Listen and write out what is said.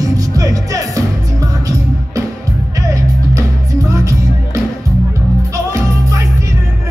Spricht, denn sie mag ihn, ey, sie mag ihn. Oh, weiß sie denn?